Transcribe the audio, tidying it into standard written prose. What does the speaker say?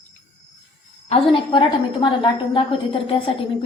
अजून एक पराठा मी तुम्हाला लाटून दाखवते. तर त्यासाठी मी